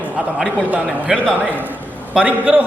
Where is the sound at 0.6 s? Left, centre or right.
Centre.